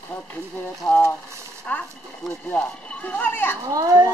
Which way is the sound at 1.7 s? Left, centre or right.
Left.